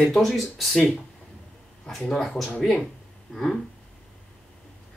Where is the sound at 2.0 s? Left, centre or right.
Centre.